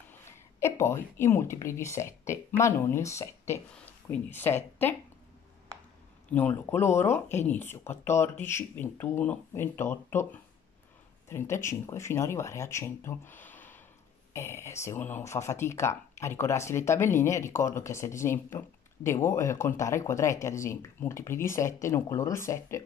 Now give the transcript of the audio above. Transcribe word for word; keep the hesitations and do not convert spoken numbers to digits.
E poi i multipli di sette, ma non il sette, quindi sette, non lo coloro e inizio quattordici, ventuno, ventotto, trentacinque fino ad arrivare a cento. Eh, se uno fa fatica a ricordarsi le tabelline, ricordo che se ad esempio devo eh, contare i quadretti, ad esempio multipli di sette, non coloro il sette,